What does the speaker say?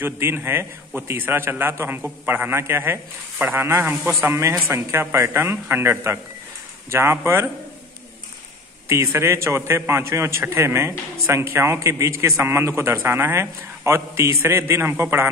जो दिन है वो तीसरा चल रहा है, तो हमको पढ़ाना क्या है, पढ़ाना हमको सब में है संख्या पैटर्न 100 तक, जहां पर तीसरे, चौथे, पांचवें और छठे में संख्याओं के बीच के संबंध को दर्शाना है और तीसरे दिन हमको पढ़ाना।